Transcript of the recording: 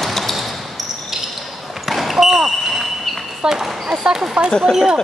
Oh, it's like I sacrificed for you.